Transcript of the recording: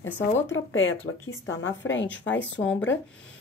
Essa outra pétala que está na frente faz sombra.